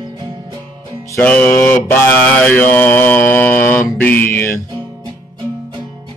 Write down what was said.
So by on being.